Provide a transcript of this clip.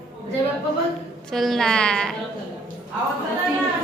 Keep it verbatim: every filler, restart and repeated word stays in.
जय बाप्पा बघ. चल ना.